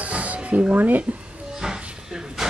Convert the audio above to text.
If you want it.